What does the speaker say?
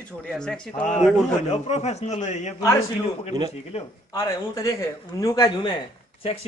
छोड़ यार, सेक्सी तो हाँ, न्यू हो जाओ प्रोफेशनल है, ये अरे सिल्लू। पकड़नी सीख लो। अरे, वो तो देखे, न्यू कह दूं मैं, सेक्सी।